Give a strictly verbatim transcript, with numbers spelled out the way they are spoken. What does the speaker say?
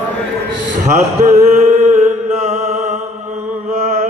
Satnam.